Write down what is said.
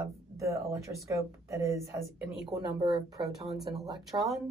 The electroscope that has an equal number of protons and electrons.